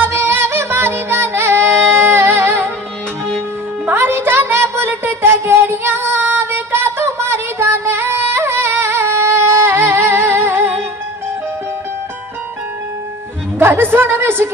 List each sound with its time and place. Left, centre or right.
0.0 s music: right
3.9 s music: right
13.6 s a woman's voice: right